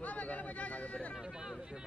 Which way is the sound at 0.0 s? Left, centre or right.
Left.